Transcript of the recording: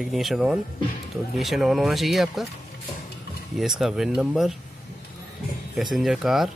Ignition on, तो ignition on होना चाहिए आपका। ये इसका VIN number, passenger car.